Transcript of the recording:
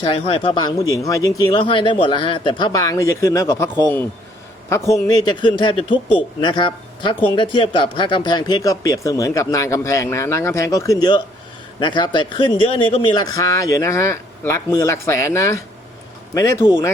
ชายห้อยพระบางผู้หญิงห้อยจริงๆแล้วห้อยได้หมดละฮะแต่พระบางนี่จะขึ้นน้อยกว่าพระคง พระคงนี่จะขึ้นแทบจะทุกกุนะครับถ้าคงได้เทียบกับพระกำแพงเพชรก็เปรียบเสมือนกับนางกำแพงนะนางกำแพงก็ขึ้นเยอะ นะครับ แต่ขึ้นเยอะเนี่ยก็มีราคาอยู่นะฮะหลักหมื่นหลักแสนนะ ไม่ได้ถูกนะ